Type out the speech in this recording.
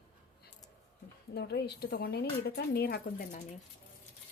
ನೋಡ್ರಿ, ಇಷ್ಟು ತೊಗೊಂಡೇನಿ. ಇದಕ್ಕೆ ನೀರು ಹಾಕೊಂತೇನೆ ನಾನು.